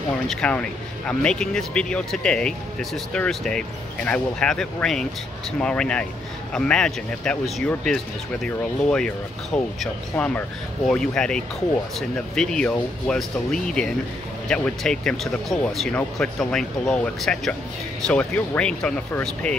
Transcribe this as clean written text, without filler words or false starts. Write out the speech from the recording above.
Orange County. I'm making this video today, this is Thursday, and I will have it ranked tomorrow night. Imagine if that was your business, whether you're a lawyer, a coach, a plumber, or you had a course and the video was the lead-in that would take them to the course, you know, click the link below, etc. So if you're ranked on the first page,